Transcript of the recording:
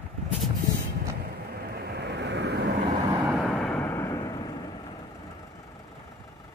(no speech)